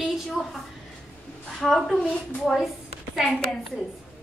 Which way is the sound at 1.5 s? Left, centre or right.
Centre.